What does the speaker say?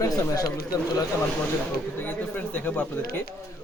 Friends, আমি আশাবুল ইসলাম চলে আসলাম আলকোহলের পক্ষ থেকে। তো ফ্রেন্ডস, দেখাবো আপনাদেরকে।